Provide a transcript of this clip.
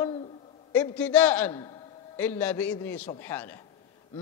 ابتداء إلا بإذنه سبحانه.